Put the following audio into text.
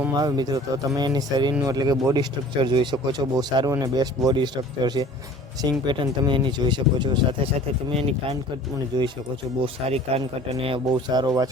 આવે મિત્રો, તો તમે એની શરીરનું એટલે કે બોડી સ્ટ્રક્ચર જોઈ શકો છો. બહુ સારું અને best body structure છે. સિંગ પેટર્ન તમે એની જોઈ શકો છો. સાથે સાથે તમે એની કાનકટ પણ જોઈ શકો છો. બહુ સારી કાનકટ અને બહુ સારો.